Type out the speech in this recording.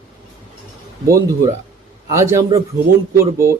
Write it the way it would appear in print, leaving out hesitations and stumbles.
বন্ধুরা, আজ আমরা ভ্রমণ করব।